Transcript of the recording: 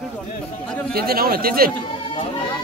བསྟན་འཛིན་ནང་ལ་བསྟན་འཛིན།